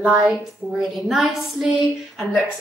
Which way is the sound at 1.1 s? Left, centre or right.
Centre.